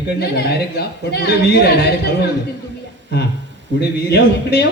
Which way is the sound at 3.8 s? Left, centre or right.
Left.